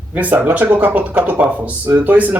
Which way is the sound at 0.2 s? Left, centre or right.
Right.